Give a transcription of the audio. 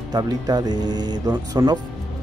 Tablita de Sonoff.